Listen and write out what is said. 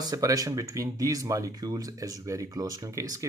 Separation between these molecules is very close, क्योंकि इसके